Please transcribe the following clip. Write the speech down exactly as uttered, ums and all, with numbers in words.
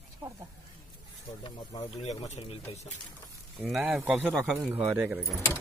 छोड़ दे। छोड़ दे मत मारो, दुनिया के मछली मिलता है। ना कब से रखल घरे करके।